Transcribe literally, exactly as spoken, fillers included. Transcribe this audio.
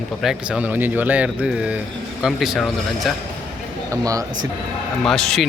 Practice ಒಂದು ಒಂಜೊಂಜಿ ವಲಯರ್ದು competition ಒಂದು ಅಂಚ ನಮ್ಮ ಸಿದ್ ನಮ್ಮ ಅಶ್ವಿನ್.